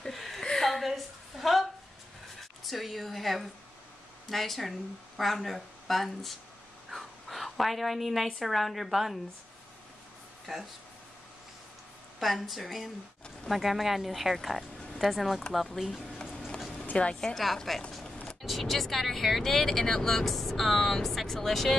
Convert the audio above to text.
Pelvis up. So you have nicer and rounder buns. Why do I need nicer, rounder buns? Because buns are in. My grandma got a new haircut. Doesn't it look lovely? Do you like it? Stop it. And she just got her hair did and it looks sexalicious.